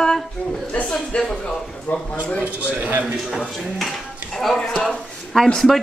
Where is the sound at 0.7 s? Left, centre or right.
Left.